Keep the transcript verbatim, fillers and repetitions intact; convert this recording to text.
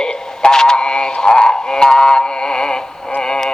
ตังขนัน